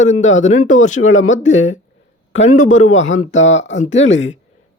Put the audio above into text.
ರಿಂದ 18 ವರ್ಷಗಳ ಮಧ್ಯೆ ಕಂಡುಬರುವ ಹಂತ ಅಂತೇಳಿ.